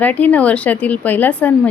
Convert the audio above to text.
मराठी नववर्षातील पहिला सण.